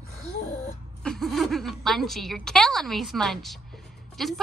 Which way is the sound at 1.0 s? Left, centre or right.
Centre.